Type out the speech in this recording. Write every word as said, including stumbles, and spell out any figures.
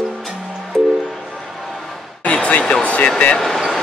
について教えて。